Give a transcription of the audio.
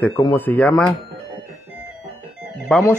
¿Cómo se llama? Vamos.